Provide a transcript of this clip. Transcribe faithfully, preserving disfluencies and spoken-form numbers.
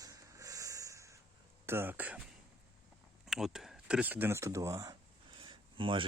Так. От триста дев'яносто два. Майже.